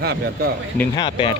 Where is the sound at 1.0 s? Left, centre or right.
Left.